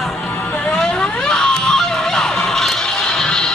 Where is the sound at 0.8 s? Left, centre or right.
Centre.